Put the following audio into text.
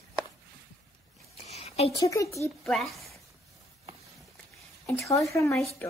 I took a deep breath and told her my story.